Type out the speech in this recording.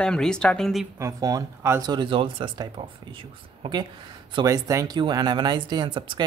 Time restarting the phone also resolves such type of issues. Okay, so guys, thank you and have a nice day, and subscribe.